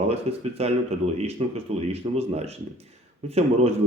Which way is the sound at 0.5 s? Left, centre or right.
Right.